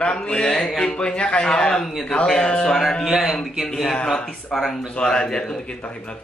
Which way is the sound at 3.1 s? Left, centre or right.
Centre.